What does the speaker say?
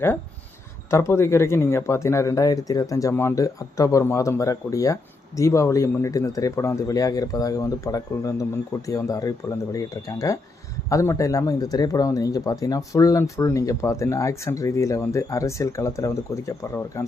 தற்போதைக்கு வரைக்கும் நீங்கள் பார்த்தீங்கன்னா 2025ஆம் ஆண்டு அக்டோபர் மாதம் வரக்கூடிய தீபாவளியை முன்னிட்டு இந்த திரைப்படம் வந்து வெளியாக இருப்பதாக வந்து படக்குழுவிலிருந்து முன்கூட்டியே வந்து அறிவிப்புல வந்து வெளியிட்டிருக்காங்க. அது மட்டும் இல்லாமல் இந்த திரைப்படம் வந்து நீங்கள் பார்த்தீங்கன்னா full and full நீங்கள் பார்த்தீங்கன்னா ஆக்ஷன் ரீதியில் வந்து அரசியல் களத்தில் வந்து கொதிக்கப்படுற ஒரு.